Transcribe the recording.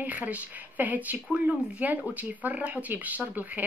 يخرج. فهادشي كله مزيان وتيفرح وتيبشر بالخير.